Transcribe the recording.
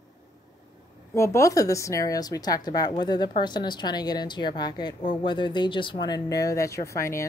Well, both of the scenarios we talked about, whether the person is trying to get into your pocket or whether they just want to know that you're financially